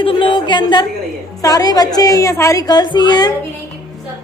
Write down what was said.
तुम लोगों के अंदर सारे बच्चे हैं या सारी गर्ल्स ही हैं?